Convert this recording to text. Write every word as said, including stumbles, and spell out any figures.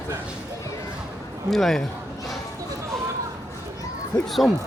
นี่อะไรอ่ะ เฮ้ย ส้ม